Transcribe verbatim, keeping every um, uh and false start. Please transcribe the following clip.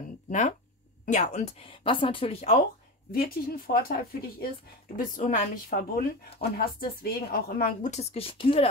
Ne? Ja, und was natürlich auch wirklich ein Vorteil für dich ist, du bist unheimlich verbunden und hast deswegen auch immer ein gutes Gespür.